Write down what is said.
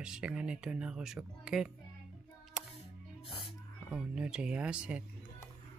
Assinganik tunerusukkit. Nuliaasiit.